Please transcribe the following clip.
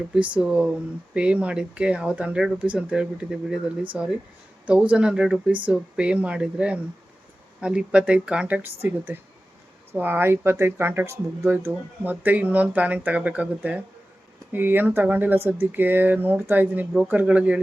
Rupees pay ಮಾಡಿದ್ದಕ್ಕೆ, ಅವತ್ತು 100 rupees ಅಂತ ಹೇಳ್ಬಿಟ್ಟಿದ್ದೆ ವಿಡಿಯೋದಲ್ಲಿ, ಸಾರಿ. 1100 ರುಪೀಸು ಪೇ ಮಾಡಿದರೆ ಅಲ್ಲಿ 25 ಕಾಂಟ್ಯಾಕ್ಟ್ಸ್ ಸಿಗುತ್ತೆ. ಸೊ ಆ 25 ಕಾಂಟ್ಯಾಕ್ಟ್ಸ್ ಮುಗ್ದೋಯ್ತು. ಮತ್ತೆ ಇನ್ನೊಂದು ಪ್ಲಾನಿಂಗ್ ತಗೋಬೇಕಾಗುತ್ತೆ. ಏನು ತಗೊಂಡಿಲ್ಲ ಸದ್ಯಕ್ಕೆ, ನೋಡ್ತಾ ಇದ್ದೀನಿ. ಬ್ರೋಕರ್ಗಳಿಗೆ ಹೇಳಿ.